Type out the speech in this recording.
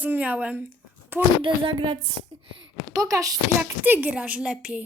Zrozumiałem. Pójdę zagrać. Pokaż, jak ty grasz lepiej.